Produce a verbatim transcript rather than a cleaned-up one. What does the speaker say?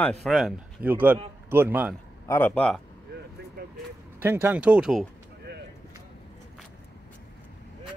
My friend, you good, good man. Araba. Yeah, Ting Tang Ting Tang Toto. Yeah.